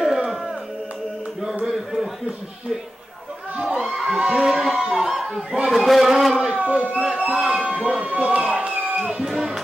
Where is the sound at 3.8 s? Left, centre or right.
Centre.